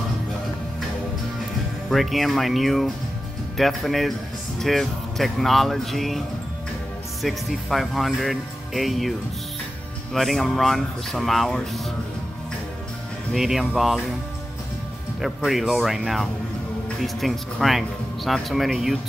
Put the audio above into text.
Breaking in my new Definitive Technology 6500 AUs. Letting them run for some hours. Medium volume. They're pretty low right now. These things crank. There's not too many YouTube.